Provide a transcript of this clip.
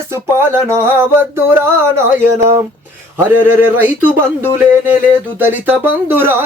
పాలన వద్దురా నాయనా. అరెరెరె రైతు బంధు లేనే లేదు దళిత బంధురా.